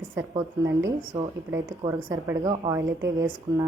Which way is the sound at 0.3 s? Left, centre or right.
Centre.